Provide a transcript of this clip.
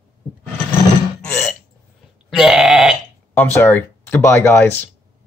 I'm sorry. Goodbye, guys.